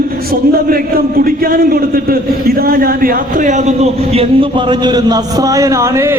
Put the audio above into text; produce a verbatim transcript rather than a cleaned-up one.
സ്വന്തം രക്തം കുടിക്കാനും കൊടുത്തിട്ട് ഇതാ ഞാൻ യാത്രയാകുന്നു എന്ന് പറഞ്ഞൊരു നസ്രായനാണേ.